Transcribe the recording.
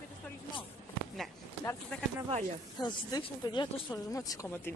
Το στολισμό. Ναι. Να έρθει τα καρναβάλια. Θα σας δείξουμε, παιδιά, το στολισμό της Κομωτινής.